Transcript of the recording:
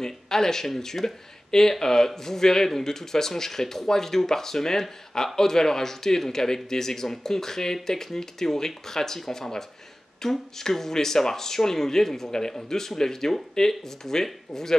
À la chaîne YouTube. Et vous verrez, donc de toute façon, je crée 3 vidéos par semaine à haute valeur ajoutée, donc avec des exemples concrets, techniques, théoriques, pratiques, enfin bref, tout ce que vous voulez savoir sur l'immobilier. Donc vous regardez en dessous de la vidéo et vous pouvez vous abonner.